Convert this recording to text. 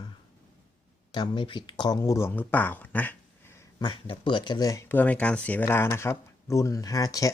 จำไม่ผิดคลองงูหลวงหรือเปล่านะ มาเดี๋ยวเปิดกันเลยเพื่อไม่การเสียเวลานะครับ รุ่น5แชะ